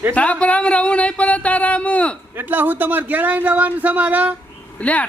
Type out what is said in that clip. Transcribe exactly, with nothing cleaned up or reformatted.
સાપરામ રહું નહીં પડે તારામ. એટલે હું તમારે ઘેર આવીને રહેવાનું છે મારા? એટલે.